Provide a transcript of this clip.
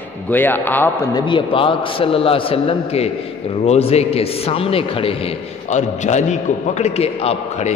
गोया आप नबी पाक सल्लल्लाहु अलैहि वसल्लम के रोज़े के सामने खड़े हैं और जाली को पकड़ के आप खड़े।